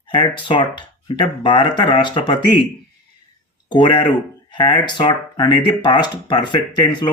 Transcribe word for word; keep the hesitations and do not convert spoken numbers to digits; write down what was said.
Had సాట్ అంటే భారత రాష్ట్రపతి కోరారు. హ్యాడ్ సాట్ అనేది పాస్ట్ పర్ఫెక్ట్ టెన్స్లో.